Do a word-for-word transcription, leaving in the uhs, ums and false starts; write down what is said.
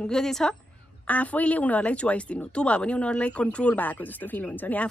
जे छ आफैले उनीहरूलाई चोइस दिनु। त्यो भयो भने उनीहरूलाई कन्ट्रोल भएको जस्तो फिल हुन्छ। अनि।